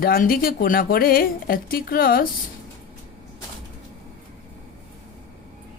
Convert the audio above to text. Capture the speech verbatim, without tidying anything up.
ডান দিকে কোনা করে একটি ক্রস।